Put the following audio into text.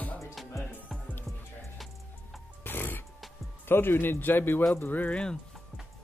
Might be too muddy. I really need traction. Told you we need to JB weld the rear end.